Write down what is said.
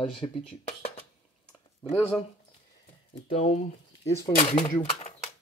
Repetidos. Beleza? Então, esse foi um vídeo.